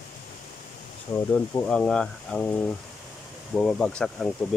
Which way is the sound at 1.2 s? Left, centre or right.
Centre.